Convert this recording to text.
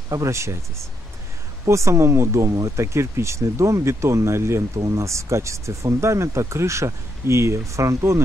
Обращайтесь. По самому дому это кирпичный дом, бетонная лента у нас в качестве фундамента, крыша и фронтоны.